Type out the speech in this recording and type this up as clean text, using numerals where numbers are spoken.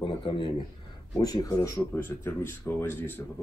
Камнями. Очень хорошо, то есть от термического воздействия.